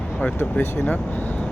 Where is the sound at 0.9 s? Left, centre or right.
Left.